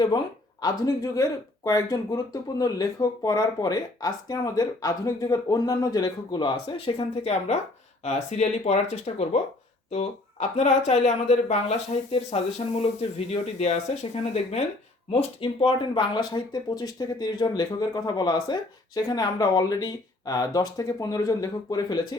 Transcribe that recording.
এবং আধুনিক যুগের কয়েকজন গুরুত্বপূর্ণ লেখক পড়ার পরে আজকে আমাদের আধুনিক যুগের অন্যান্য যে লেখকগুলো আছে সেখান থেকে আমরা সিরিয়ালি পড়ার চেষ্টা করব। তো আপনারা চাইলে আমাদের বাংলা সাহিত্যের সাজেশনমূলক যে ভিডিওটি দেওয়া আছে সেখানে দেখবেন মোস্ট ইম্পর্টেন্ট বাংলা সাহিত্যে 25 থেকে 30 জন লেখকের কথা বলা আছে। সেখানে আমরা অলরেডি 10 থেকে 15 জন লেখক পড়ে ফেলেছি।